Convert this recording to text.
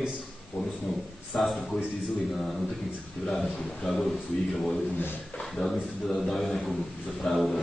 Odnosno sastav koji ste izveli na utakmici protiv Radnika u Kragujevcu i igra Vojvodine, da li mislite da daju nekom za pravo da